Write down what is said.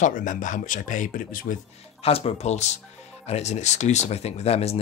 Can't remember how much I paid, but it was with Hasbro Pulse, and it's an exclusive, I think, with them, isn't